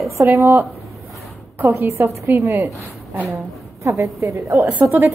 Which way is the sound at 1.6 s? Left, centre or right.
Right.